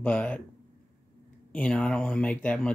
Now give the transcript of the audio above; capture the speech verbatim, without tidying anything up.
But, you know, I don't wanna make that much.